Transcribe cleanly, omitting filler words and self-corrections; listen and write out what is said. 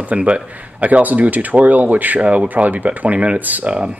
But I could also do a tutorial, which would probably be about 20 minutes.